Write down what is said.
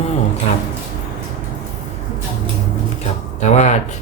ครับ อืมครับแต่ว่า